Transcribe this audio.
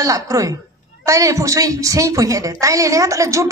Lap kroi. Tainglai phuh soi seing phoi he de. Tainglai nai ha ta le judo.